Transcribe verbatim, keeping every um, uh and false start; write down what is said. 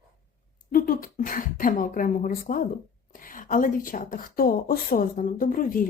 Ну, тут тема окремого розкладу. Але, дівчата, хто осознано, добровільно